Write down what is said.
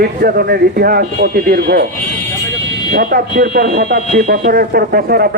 নির্যাতনের ইতিহাস অতি দীর্ঘ। শতাব্দীর পর শতাব্দী, বছরের পর বছর আমরা।